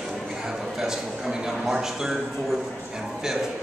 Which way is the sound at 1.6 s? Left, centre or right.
Centre.